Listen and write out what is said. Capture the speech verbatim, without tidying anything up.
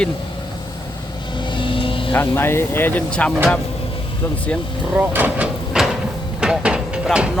ข้างในแอร์เย็นฉ่ำครับ เครื่องเสียงเพราะ เบาะปรับ